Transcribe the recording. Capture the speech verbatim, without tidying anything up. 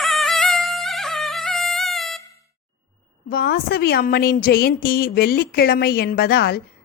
வாசவி அம்மனின் ஜெயந்தி வெள்ளிக்கிழமை என்பதால்.